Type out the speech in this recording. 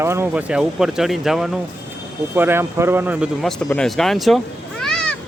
જવાનું, પછી આ ઉપર ચડીને જવાનું, ઉપર આમ ફરવાનું ને બધું મસ્ત બનાવ્યું છે. કાં છો?